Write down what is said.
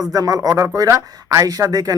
মাল অর্ডার কইরা আইসা দেখে।